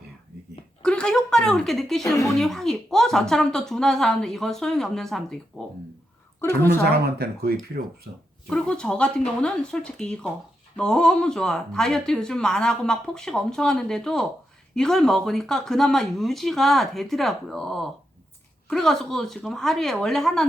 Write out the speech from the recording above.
이게. 그러니까 효과를 그렇게 느끼시는 분이 확 있고 저처럼 또 둔한 사람도 이건 소용이 없는 사람도 있고. 그리고 젊은 사람한테는 거의 필요 없어. 그리고 저 같은 경우는 솔직히 이거 너무 좋아요. 다이어트 요즘 안 하고 막 폭식 엄청 하는데도 이걸 먹으니까 그나마 유지가 되더라고요. 그래가지고 지금 하루에 원래 하나.